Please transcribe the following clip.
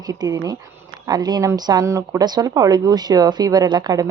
ಇಟ್ಟಿದ್ದೀನಿ. ಅಲ್ಲಿ ನಮ್ಮ ಸಣ್ಣ ಕೂಡ ಸ್ವಲ್ಪ ಅವಳಿಗೂ ಫೀವರೆಲ್ಲ ಕಡಿಮೆ.